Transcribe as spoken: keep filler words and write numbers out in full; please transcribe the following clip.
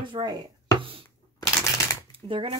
Was right. They're gonna